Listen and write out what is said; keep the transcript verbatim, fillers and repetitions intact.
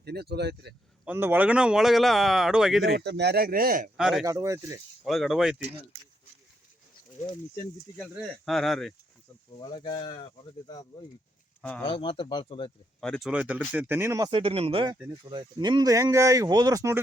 ತೆನಿ ಚಲೋ ಐತ್ರಿ. ಒಂದು ಒಳಗನ ಒಳಗೆಲ್ಲ ಅಡವು ಆಗೈತ್ರಿ. ಒಟ್ಟ ಮ್ಯಾರ್ಯಾಗ್ರಿ. ಹಾ ರೀ. ಒಳಗ್ ಅಡವು ಐತ್ರಿ. ಒಳಗ ಅಡವು ಐತಿ. ಮಿಷನ್ ಬಿತ್ತಿಗಲ್ರಿ. ಹಾ ರೀ ಹಾ ರೀ. ಒಂದ್ ಸ್ವಲ್ಪ ಒಳಗ ಹೊರಗ ಇದಾದ್ವು. ಹಾ ಒಳಗ ಮಾತ್ರ ಬಾಳ ಚಲೋ ಐತ್ರಿ. ಭಾರಿ ಚಲೋ ಐತಲ್ರಿ. ತೆ- ತೆನಿನೂ ಮಸ್ತ್ ಐತ್ರಿ ನಿಮ್ದು. ತೆನಿ ಚಲೋ ಐತ್ರಿ. ನಿಮ್ದು ಹೆಂಗ ಈಗ ಹೋದ ವರ್ಷ ನೋಡಿ.